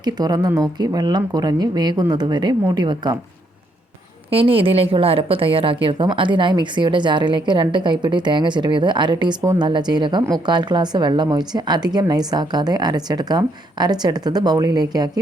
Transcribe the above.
തുറന്ന് നോക്കി വെള്ളം കുറഞ്ഞ് വേകുന്നതുവരെ മൂടി വെക്കാം. ഇനി ഇതിലേക്കുള്ള അരപ്പ് തയ്യാറാക്കിയെടുക്കാം. അതിനായി മിക്സിയുടെ ജാറിലേക്ക് 2 കൈപ്പിടി തേങ്ങ ചിരവിയത്, 1/2 ടീസ്പൂൺ നല്ല ജീരകം, 3/4 ഗ്ലാസ് വെള്ളമൊഴിച്ച് അധികം നൈസാക്കാതെ അരച്ചെടുക്കാം. അരച്ചെടുത്തത് ബൗളിലേക്കാക്കി.